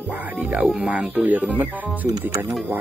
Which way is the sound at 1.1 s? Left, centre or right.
Right.